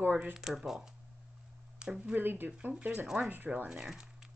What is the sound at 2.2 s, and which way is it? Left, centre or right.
Speech, right.